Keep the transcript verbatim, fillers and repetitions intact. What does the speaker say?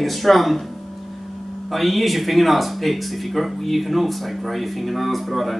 You can strum. Like you use your fingernails for picks. If you grow, you can also grow your fingernails, but I don't.